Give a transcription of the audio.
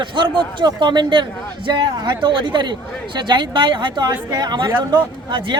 সর্বোচ্চ কমেন্টের যে হয়তো অধিকারী সে জাহিদ ভাই হয়তো আজকে আমার জন্য।